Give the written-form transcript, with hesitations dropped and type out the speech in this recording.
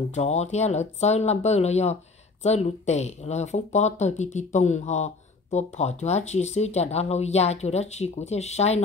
nrov thiab lawv txawb laj npawj los yog txawb lus tes los yog foob pob tawg pig pig poog ho tua phom cuag dab tsi xwb, cas dav hlau ya cuag dab tsi kuv thiaj saib no.